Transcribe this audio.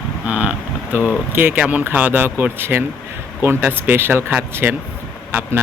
তো কে কেমন খাওয়া দাওয়া করছেন, কোনটা স্পেশাল খাচ্ছেন আপনার।